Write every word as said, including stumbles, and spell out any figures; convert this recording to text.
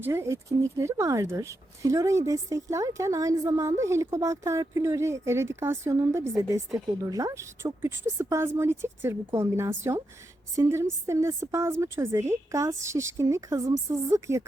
Etkinlikleri vardır. Florayı desteklerken aynı zamanda Helicobacter pylori eradikasyonunda bize destek olurlar. Çok güçlü spazmolitiktir bu kombinasyon. Sindirim sisteminde spazmı çözerek gaz, şişkinlik, hazımsızlık.